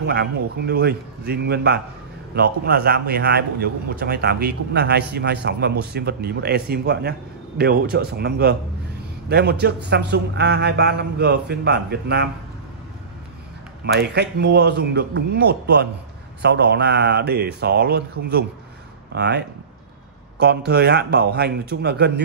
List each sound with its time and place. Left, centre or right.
0.0 s a man's voice: right
13.9 s a man's voice: right